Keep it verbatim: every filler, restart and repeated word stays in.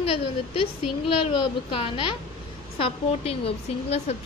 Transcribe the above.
அது வந்துட்டு singular வேர்புக்கான supporting verb, singular.